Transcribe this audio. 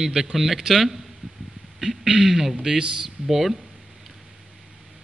The connector of this board.